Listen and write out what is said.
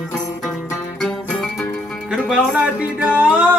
Kerbaulah tidak.